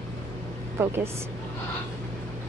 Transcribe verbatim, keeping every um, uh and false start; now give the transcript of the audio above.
Focus.